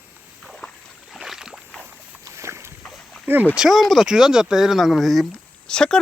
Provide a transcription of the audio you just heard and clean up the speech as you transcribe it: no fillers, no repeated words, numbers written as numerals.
이게 뭐 전부 다 주전자 때 일어난 겁니다. 이 색깔이.